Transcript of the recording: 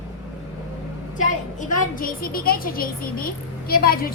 ચાલ Ivan, JCB કઈ છે? જેસીબી કે બાજુ?